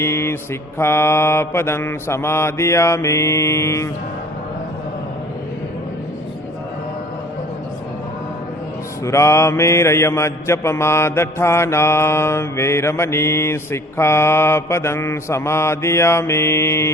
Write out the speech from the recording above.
sikkhāpadaṃ samādiyāmi. Surāmerayamajjapamādaṭṭhānā veramaṇī sikkhāpadaṃ samādiyāmi.